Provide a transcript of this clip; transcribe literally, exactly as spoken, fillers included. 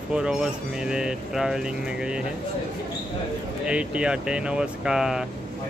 Four hours मेरे travelling में गए हैं। एट या टेन आवर्स का।